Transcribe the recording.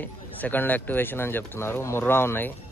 Second activation అని చెప్తున్నారు. ముర్రా ఉన్నాయి.